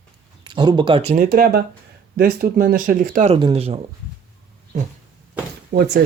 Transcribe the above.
Грубо кажучи, не треба. Десь тут в мене ще ліхтар один лежав. О. Оце.